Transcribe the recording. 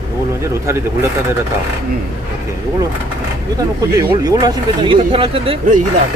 이걸로 이제 로타리 올렸다 내렸다. 오케이. 이걸로 여기다 놓고 이제 이걸로 하시면 되잖아. 이게 더 편할 텐데? 그래, 이게 나.